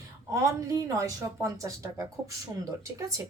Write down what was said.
Only 950 টাকা, খুব সুন্দর, ঠিক আছে।